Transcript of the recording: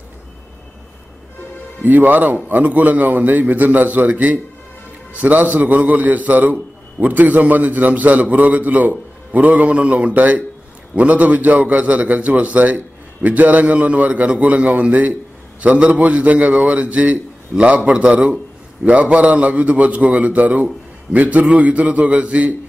ఈ వారం అనుకూలంగా ఉంది మిథున రాశి వారికి. స్థిరాస్తులు కొనుగోలు చేస్తారు. వృత్తికి సంబంధించిన అంశాలు పురోగమనంలో ఉంటాయి. ఉన్నత విద్యా అవకాశాలు కలిసి వస్తాయి. విద్యారంగంలోని వారికి అనుకూలంగా ఉంది. సందర్భోచితంగా వ్యవహరించి లాభపడతారు. వ్యాపారాలను అభివృద్ధి పరుచుకోగలుగుతారు. మిత్రులు ఇతరులతో కలిసి.